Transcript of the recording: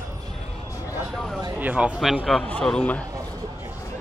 ये हॉफमैन का शोरूम है।